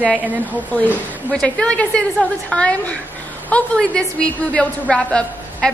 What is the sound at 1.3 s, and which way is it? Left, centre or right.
A woman's voice, centre.